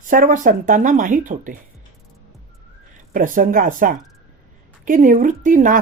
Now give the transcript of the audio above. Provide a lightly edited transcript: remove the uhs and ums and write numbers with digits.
सर्व संतांना माहीत होते. प्रसंग असा की निवृत्तीनाथ.